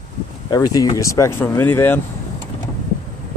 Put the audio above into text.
Everything you can expect from a minivan.